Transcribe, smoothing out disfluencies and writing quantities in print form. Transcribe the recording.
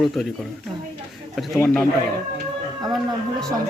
তৈরি করো। আচ্ছা, তোমার নামটা বলো। আমার নাম হলো।